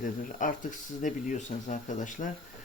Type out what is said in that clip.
Denir. Artık siz ne biliyorsanız arkadaşlar.